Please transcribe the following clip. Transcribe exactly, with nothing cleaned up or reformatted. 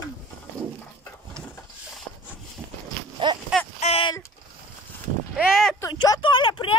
Э, э, Л. Э, чё, Толя,